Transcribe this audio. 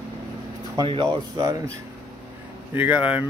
$20 items. You got an